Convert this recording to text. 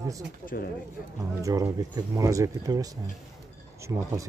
Jo'rabek. Jo'rabek deb murojaat etaversin. Shu.